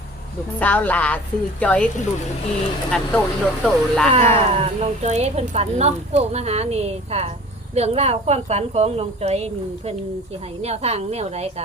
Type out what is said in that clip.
ลูกสาวหลาชื่อจ้อย รุ่นอีอันนั้นโตอีโลโตละ ค่ะ น้องจอยเพิ่นฝันเนาะ โทรมาหาแม่ค่ะ เรื่องราวความฝันของน้องจอยนี่เพิ่นสิให้แนวทางแนวใดก็